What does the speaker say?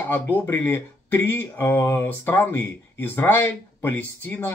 Одобрили три страны: Израиль, Палестина.